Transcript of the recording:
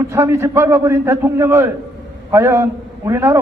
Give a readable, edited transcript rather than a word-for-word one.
무참히 짓밟아버린 대통령을 과연 우리나라.